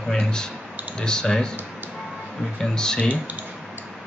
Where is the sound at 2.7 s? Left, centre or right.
Centre.